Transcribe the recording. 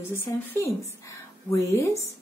The same things with.